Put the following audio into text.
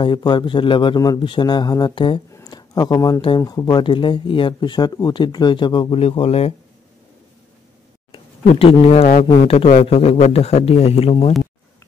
আহি পোৱাৰ পিছত লেবাৰ ৰুমৰ বিচনা এখনতে অকণমান টাইম শুব দিলে। ইয়াৰ পিছত অ'টিত লৈ যাব বুলি ক'লে। অ'টিত নিয়াৰ আগ মুহূৰ্তত ৱাইফক একবাৰ দেখা দি আহিলোঁ মই।